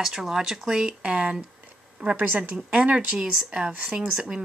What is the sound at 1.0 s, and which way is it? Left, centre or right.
Speech, right.